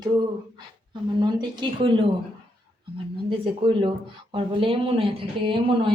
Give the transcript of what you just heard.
তো আমার নন্দে কি কইলো? আমার নন্দে যে কইলো, ওর বলে এমন হয়ে থাকে, এমন হয়ে।